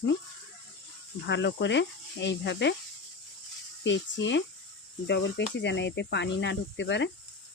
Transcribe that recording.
ভালো করে এইভাবে পেঁচিয়ে, ডবল পেঁচিয়ে, যেন এতে পানি না ঢুকতে পারে।